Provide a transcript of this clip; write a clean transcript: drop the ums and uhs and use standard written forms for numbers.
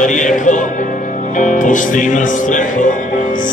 Rijeko, pusti nas preko.